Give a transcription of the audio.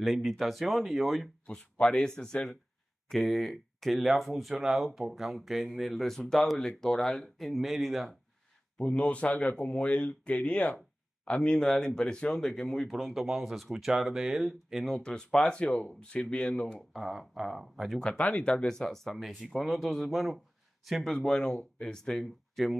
La invitación y hoy pues parece ser que le ha funcionado, porque aunque en el resultado electoral en Mérida pues no salga como él quería, a mí me da la impresión de que muy pronto vamos a escuchar de él en otro espacio sirviendo a Yucatán y tal vez hasta México, ¿no? Entonces, bueno, siempre es bueno que